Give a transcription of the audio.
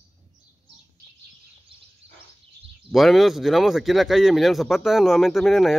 Bueno amigos, continuamos aquí en la calle Emiliano Zapata. Nuevamente miren, allá.